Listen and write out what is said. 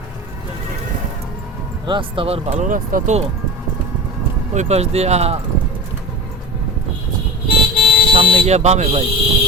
রাস্তা আবার ভালো রাস্তা তো, ওই পাশ দিয়া সামনে গিয়া বামে ভাই।